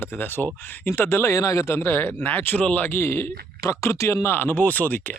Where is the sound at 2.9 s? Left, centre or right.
Left.